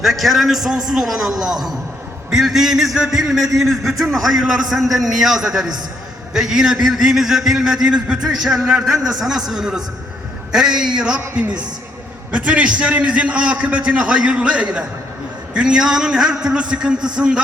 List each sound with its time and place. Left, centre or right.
0.0 s a man's voice: centre